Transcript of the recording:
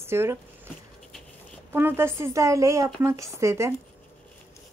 İstiyorum. Bunu da sizlerle yapmak istedim.